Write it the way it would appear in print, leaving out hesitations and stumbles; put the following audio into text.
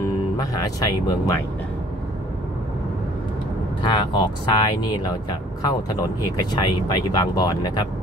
มหาชัยเมืองใหม่นะ ถ้าออกซ้ายนี่เราจะเข้าถนนเอกชัยไปบางบอนนะครับ